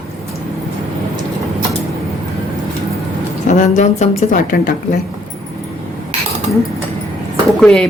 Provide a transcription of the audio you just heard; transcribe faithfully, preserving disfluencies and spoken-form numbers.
साधारण दोन चमचेच वाटण टाकलंय. उकळी.